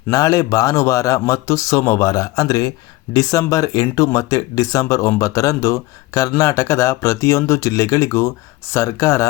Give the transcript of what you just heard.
ನಾಳೆ ಭಾನುವಾರ ಮತ್ತು ಸೋಮವಾರ, ಅಂದರೆ ಡಿಸೆಂಬರ್ 8 ಮತ್ತು ಡಿಸೆಂಬರ್ 9ರಂದು ಕರ್ನಾಟಕದ ಪ್ರತಿಯೊಂದು ಜಿಲ್ಲೆಗಳಿಗೂ ಸರ್ಕಾರ.